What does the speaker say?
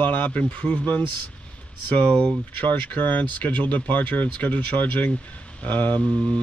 App improvements. So charge current, scheduled departure, and scheduled charging.